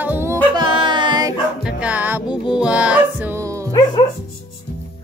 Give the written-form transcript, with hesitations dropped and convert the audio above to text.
Upay, nakabubuwason.